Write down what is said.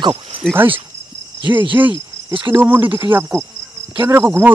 Guys ये इसकी दो मुंडी दिख रही है आपको। कैमरे को घुमाओ।